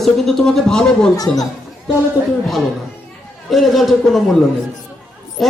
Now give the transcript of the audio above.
কিন্তু তোমাকে ভালো বলছে না, তাহলে তো তুমি ভালো না, এই রেজাল্টের কোনো মূল্য নেই।